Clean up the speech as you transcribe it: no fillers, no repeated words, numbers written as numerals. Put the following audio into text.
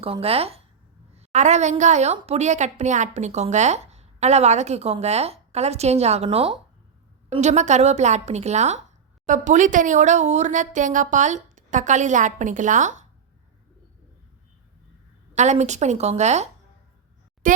பண்ணிக்கோங்க. அரை வெங்காயம் பொடியாக கட் பண்ணி ஆட் பண்ணிக்கோங்க. நல்லா வதக்கிக்கோங்க. கலர் சேஞ்ச் ஆகணும். கொஞ்சமாக கருவேப்பிலை ஆட் பண்ணிக்கலாம். இப்போ புளி தண்ணியோட ஊறின தேங்காய் பால் தக்காளியில் ஆட் பண்ணிக்கலாம். நல்லா மிக்ஸ் பண்ணிக்கோங்க.